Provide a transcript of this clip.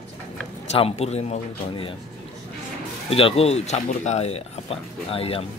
Campur nih mau ini ya. Ujarku campur kayak apa ayam.